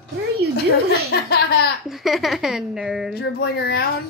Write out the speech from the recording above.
What are you doing? Nerd. Dribbling around.